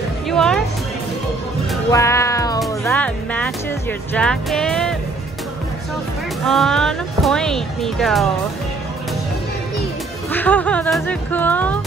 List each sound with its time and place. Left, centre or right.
0.3 s music: centre
1.9 s cat: centre
2.6 s music: centre
4.1 s speech: centre
6.4 s speech: centre
10.3 s speech: centre